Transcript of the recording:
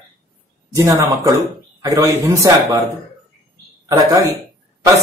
ಜಿನನ ಮಕ್ಕಳು, ಹಾಗಿರುವಾಗ ಇಲ್ಲಿ ಹಿಂಸೆ ಆಗಬಾರದು. ಅದಕ್ಕಾಗಿ.